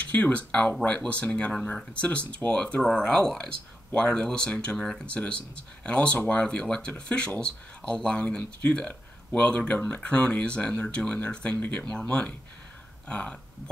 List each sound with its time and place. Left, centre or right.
0.2 s speech: centre